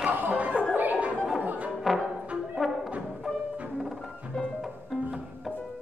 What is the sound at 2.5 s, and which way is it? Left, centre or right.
Music, centre.